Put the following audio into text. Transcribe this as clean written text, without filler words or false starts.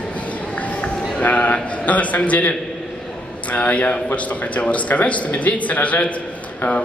Но на самом деле я вот что хотел рассказать, что медведицы рожают.